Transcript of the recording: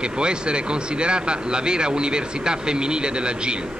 Che può essere considerata la vera università femminile della GIL.